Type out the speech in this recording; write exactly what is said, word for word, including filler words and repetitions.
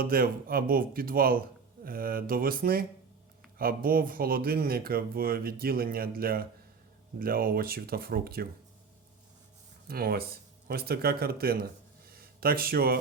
Кладе в- або в підвал е, до весни, або в холодильник в відділення для, для овочів та фруктів. Ось. Ось така картина. Так що.